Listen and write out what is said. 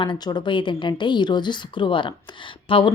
మనం చూడబోయేది ఏంటంటే ఈరోజు శుక్రవారం.